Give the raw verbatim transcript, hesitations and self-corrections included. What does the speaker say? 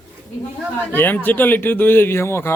એમ કેટલા લીટર દોઈ છે વિહમો?